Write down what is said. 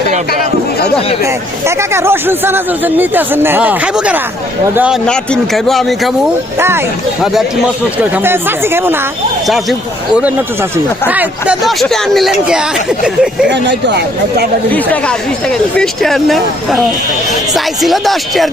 এ কাকা, রসুন চানাচুর যে নিতে আছেন না, এটা খাইবো কেরা? ওটা নাতিন খাইবো, আমি খাবো। তাই? হ্যাঁ, ব্যক্তি মস মস করে খাবো। চাষি খাইবো না? চাষি ওবেন না তো চাষি। তাই তা 10 টাকা নিলেন কে? নাই তো আর, 20 টাকা, 20 টাকা। 20 টাকা না, চাইছিল 10 টাকার।